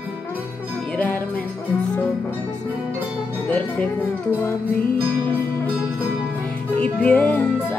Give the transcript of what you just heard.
Mirarme en tus ojos, verte junto a mí y piensa.